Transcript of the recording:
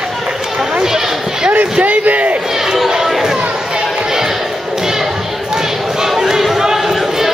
Get him, David!